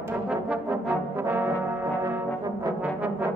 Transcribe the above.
(no speech)